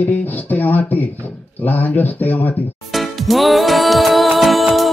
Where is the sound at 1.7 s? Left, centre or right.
Left.